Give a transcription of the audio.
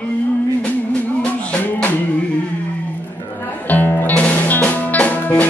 Blues away.